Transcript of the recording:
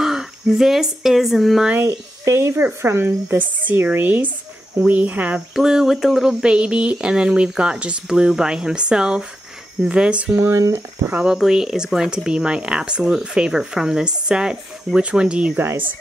This is my favorite from the series. We have Blue with the little baby, and then we've got just Blue by himself. This one probably is going to be my absolute favorite from this set. Which one do you guys